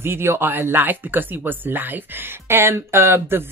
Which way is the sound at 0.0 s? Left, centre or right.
Right.